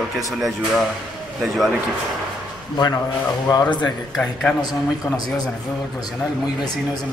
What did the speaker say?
Que eso le ayuda al equipo. Bueno, jugadores de Cajicá no son muy conocidos en el fútbol profesional, muy vecinos en